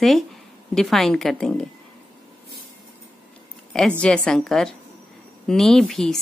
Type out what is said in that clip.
से डिफाइन कर देंगे। एस जयशंकर ने भी।